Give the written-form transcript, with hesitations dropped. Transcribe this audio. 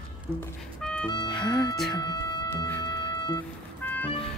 아, 참.